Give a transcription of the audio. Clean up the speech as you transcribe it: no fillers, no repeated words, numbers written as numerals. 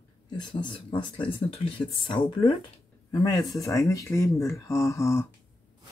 Ist was für Bastler ist natürlich jetzt saublöd, wenn man jetzt das eigentlich kleben will. Haha.